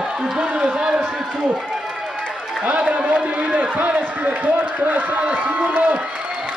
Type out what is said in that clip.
Izgubio završnicu. Adam ovdje ide kadetski rekord, to je sada sigurno.